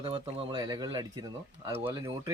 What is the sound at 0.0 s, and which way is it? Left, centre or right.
Speech, right.